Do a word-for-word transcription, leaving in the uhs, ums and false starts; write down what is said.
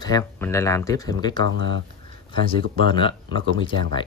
Theo mình lại làm tiếp thêm cái con uh, Fancy Cooper nữa, nó cũng y chang vậy.